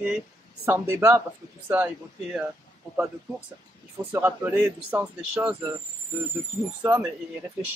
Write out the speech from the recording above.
Sans débat, parce que tout ça est voté au pas de course. Il faut se rappeler du sens des choses, de qui nous sommes et réfléchir.